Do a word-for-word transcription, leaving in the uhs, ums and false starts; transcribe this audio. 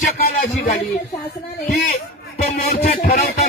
काल अशी झाली की तो मोर्चा ठरवताना.